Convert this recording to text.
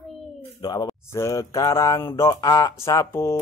Doa apa? Sekarang doa sapu.